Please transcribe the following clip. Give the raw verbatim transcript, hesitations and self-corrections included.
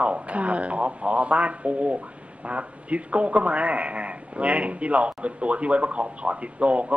นะครับ ค่ะ พอพอบ้านปูนะครับทิสโก้ก็มาอ่าใช่ไหม อืม ที่เราเป็นตัวที่ไว้ประคองพอร์ตทิสโก้ก็